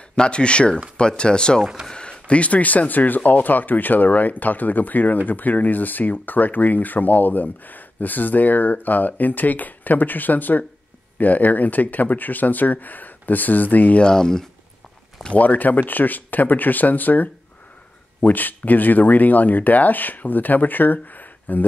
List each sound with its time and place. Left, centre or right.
0.1 s speech: left
1.6 s speech: centre
1.9 s speech: left
14.1 s speech: centre
15.3 s speech: left